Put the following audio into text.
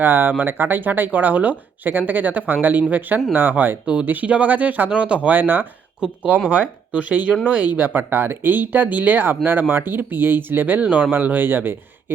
মানে কাটাই ছাঁটাই করা হলো, সেখান থেকে যাতে ফাঙ্গাল ইনফেকশান না হয়। তো দেশি জবা গাছে সাধারণত হয় না, খুব কম হয়, তো সেই জন্য এই ব্যাপারটা। আর এইটা দিলে আপনার মাটির pH level normal হয়ে যাবে।